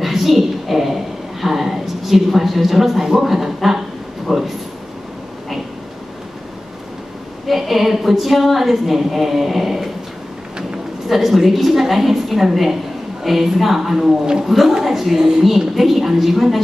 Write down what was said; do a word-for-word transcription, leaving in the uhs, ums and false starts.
し、えーはい、シルクファッションショーの最後を飾ったところです。はい。で、えー、こちらはですね、えー、実は私も歴史が大変好きなので、えー、ですが、あの子どもたちにぜひあの自分たち